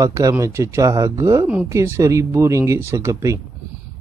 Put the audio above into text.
Akan mencecah harga mungkin RM1,000 sekeping.